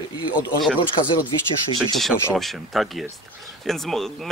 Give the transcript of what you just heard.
I obrączka 0,268. 68, tak jest. Więc